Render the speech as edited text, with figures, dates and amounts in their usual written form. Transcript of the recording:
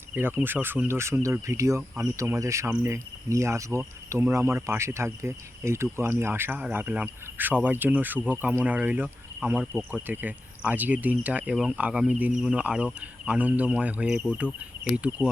এরকম সব সুন্দর সুন্দর ভিডিও আমি তোমাদের সামনে নিয়ে আসব, তোমরা আমার পাশে থাকবে, এইটুকু আমি আশা রাখলাম। সবার জন্য শুভকামনা রইল আমার পক্ষ থেকে। আজকের দিনটা এবং আগামী দিনগুলো আরও আনন্দময় হয়ে উঠুক, এইটুকু।